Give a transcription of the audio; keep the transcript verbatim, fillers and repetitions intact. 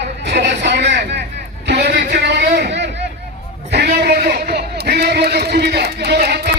সবার সামনে তুলে দিচ্ছেন আমাদের বিনার রজক, বিনার রজক সুবিধা। জোরে হাততালি।